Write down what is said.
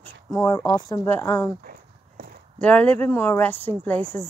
more often, but there are a little bit more resting places.